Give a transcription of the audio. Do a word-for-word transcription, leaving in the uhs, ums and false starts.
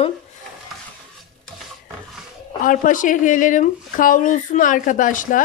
Arpa şehriyelerim kavrulsun arkadaşlar.